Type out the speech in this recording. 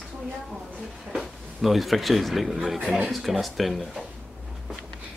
Too young or is it No, he fractured his leg already. He cannot stand.